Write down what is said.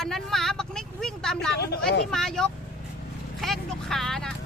อันนั้นหมาบักนิกวิ่งตามหลังไอ้ที่มายก แข้งยกขาน่ะ